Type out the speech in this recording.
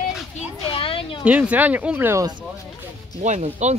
15 años. 15 años, cumpleaños. Bueno, entonces.